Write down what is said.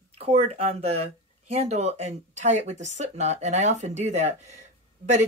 cord on the handle and tie it with the slip knot, and I often do that. But